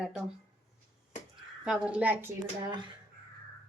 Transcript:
കേട്ടോ, കവറിലാക്കിയതാ.